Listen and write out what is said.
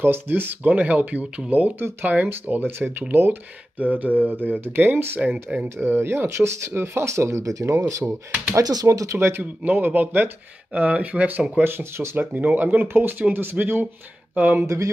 Because this gonna help you to load the times, or let's say to load the games and yeah, just faster a little bit, you know. So I just wanted to let you know about that. If you have some questions, just let me know. I'm gonna post you on this video, the video.